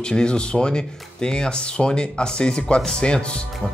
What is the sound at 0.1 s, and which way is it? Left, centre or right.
Speech, centre.